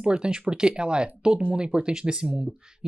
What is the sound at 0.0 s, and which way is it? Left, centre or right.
Speech, right.